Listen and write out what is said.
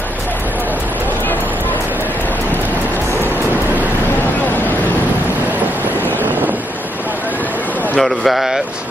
Know the vibes.